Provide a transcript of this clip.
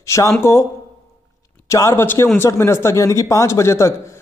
शाम को 4:59 तक यानी कि 5 बजे तक।